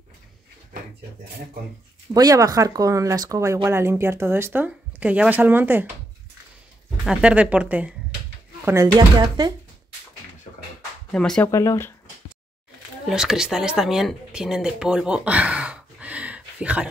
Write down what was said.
Voy a bajar con la escoba igual a limpiar todo esto. Que ya vas al monte. A hacer deporte. Con el día que hace. Demasiado calor. Demasiado calor. Los cristales también tienen de polvo. Fijaros.